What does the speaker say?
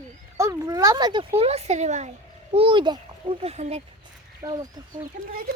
ও লম্বা একটা ফুল আছে রে ভাই, ওই দেখ, ওই পেছন দেখ, লম্বা একটা ফুল।